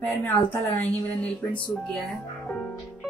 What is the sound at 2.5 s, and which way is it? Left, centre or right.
Music, centre.